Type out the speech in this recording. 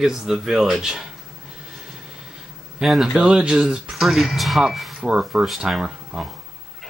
Is the village. And the village is pretty tough for a first timer. Oh.